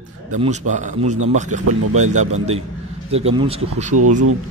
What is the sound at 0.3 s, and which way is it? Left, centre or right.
A man's voice, centre.